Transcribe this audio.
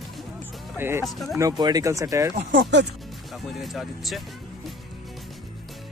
No political satire. কাকু এদিকে চা দিচ্ছে।